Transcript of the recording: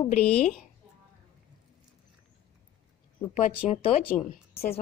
Cobrir o potinho todinho. Vocês